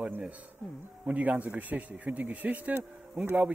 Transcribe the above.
Worden ist. Und die ganze Geschichte. Ich finde die Geschichte unglaublich.